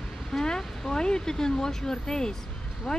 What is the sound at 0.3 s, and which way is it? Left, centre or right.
Speech, centre.